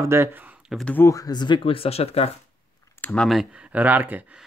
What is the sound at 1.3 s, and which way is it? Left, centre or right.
Speech, left.